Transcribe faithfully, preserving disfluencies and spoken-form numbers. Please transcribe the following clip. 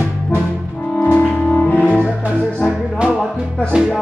Isäntä se sängyn alla kyttäsi.